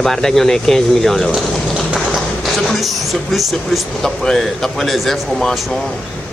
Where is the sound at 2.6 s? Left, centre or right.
Centre.